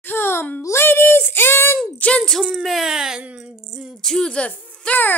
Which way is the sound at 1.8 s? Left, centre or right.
Centre.